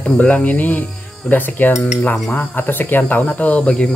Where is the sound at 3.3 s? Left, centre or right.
Left.